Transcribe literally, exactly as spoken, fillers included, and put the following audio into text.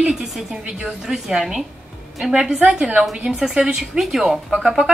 Делитесь этим видео с друзьями. И мы обязательно увидимся в следующих видео. Пока-пока!